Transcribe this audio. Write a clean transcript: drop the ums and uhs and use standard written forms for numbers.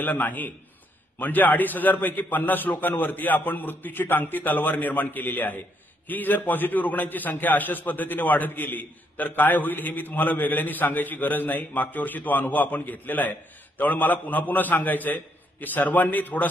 नाही. म्हणजे 2500 पैकी 50 लोकांवरती आपण मृत्यूची टांगती तलवार निर्माण केलेली आहे. ही जर पॉझिटिव्ह रुग्णांची संख्या अशाच पद्धतीने वाढत गेली तर काय होईल हे मी तुम्हाला वेगळ्याने सांगायची गरज नाही. मागच्या वर्षी तो अनुभव आपण घेतलेला आहे. त्यामुळे मला पुन्हा पुन्हा सांगायचंय की सर्वांनी थोडा.